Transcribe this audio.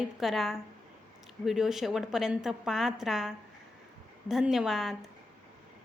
करा. व्हिडिओ शेवटपर्यंत पाहत राहा. धन्यवाद.